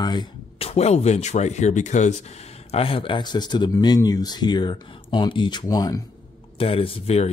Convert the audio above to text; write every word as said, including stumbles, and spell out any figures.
twelve inch right here because I have access to the menus here on each one. That is very